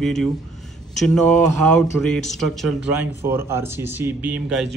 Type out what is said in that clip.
Video to know how to read structural drawing for RCC beam, guys.